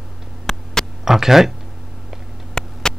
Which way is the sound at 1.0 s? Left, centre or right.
Centre.